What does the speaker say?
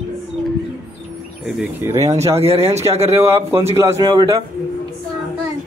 ये देखिए रेयांश आ गया। रेयांश क्या कर रहे हो आप, कौन सी क्लास में हो बेटा?